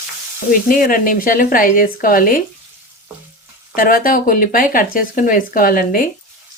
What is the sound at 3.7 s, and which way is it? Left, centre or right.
Speech, left.